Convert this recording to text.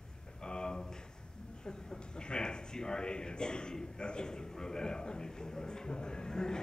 Trance, T-R-A-N-C-E. That's just to throw that out and make interesting.